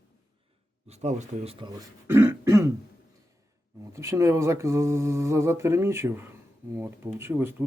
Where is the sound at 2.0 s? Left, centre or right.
Centre.